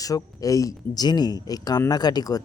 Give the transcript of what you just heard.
এই যিনি এই কান্নাকাটি করছে।